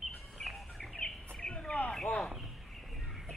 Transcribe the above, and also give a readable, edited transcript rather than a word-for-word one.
啊。